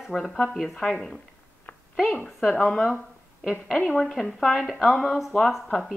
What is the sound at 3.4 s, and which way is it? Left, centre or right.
Speech, centre.